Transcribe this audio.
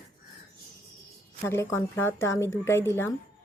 থাকলে কর্নফ্লাওয়ার, তো আমি দুটাই দিলাম।